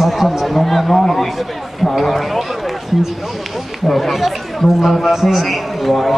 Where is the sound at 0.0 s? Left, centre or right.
Centre.